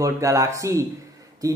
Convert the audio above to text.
Gold Galaxy.